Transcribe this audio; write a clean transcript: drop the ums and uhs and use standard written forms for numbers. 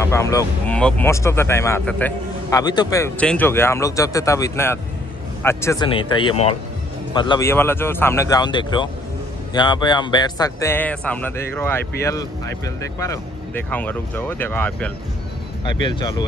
पर हम लोग most of the time आते थे। अभी तो चेंज हो गया, हम लोग जब थे तब इतना अच्छे से नहीं था ये मॉल। मतलब ये वाला जो सामने ग्राउंड देख रहे हो, यहाँ पे हम बैठ सकते हैं। सामने देख रहे हो आईपीएल देख पा रहे हो, दिखाऊंगा रुक जाओ, देखो आईपीएल चालू।